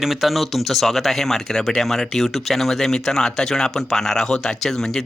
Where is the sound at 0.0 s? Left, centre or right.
Centre.